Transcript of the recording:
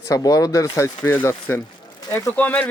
আচ্ছা, বড়দের সাইজ পেয়ে যাচ্ছেন। একটু কমের।